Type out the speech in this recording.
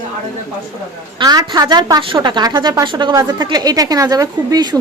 8500 টাকা। 8500 টাকা বাজেট থাকলে এটা কেনা যাবে, খুবই সুন্দর।